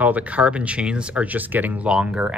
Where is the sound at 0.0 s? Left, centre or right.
Centre.